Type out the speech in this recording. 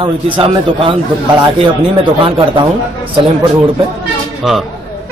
हुई थी साहब, मैं दुकान बढ़ा के अपनी मैं दुकान करता हूँ सलेमपुर रोड पे। हाँ।